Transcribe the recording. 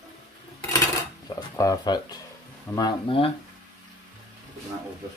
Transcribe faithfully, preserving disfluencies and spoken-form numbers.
That's perfect amount there. And that will just